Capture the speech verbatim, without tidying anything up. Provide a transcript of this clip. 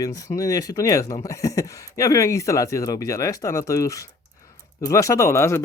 Więc no, ja się tu nie znam. Ja wiem, jak instalację zrobić, a reszta no to już, już wasza dola, żeby.